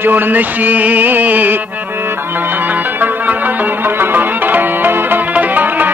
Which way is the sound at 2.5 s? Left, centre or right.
Right.